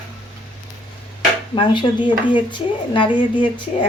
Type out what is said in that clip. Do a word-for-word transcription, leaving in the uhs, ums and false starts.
মাংস দিয়ে দিয়েছি, নাড়িয়ে দিয়েছি।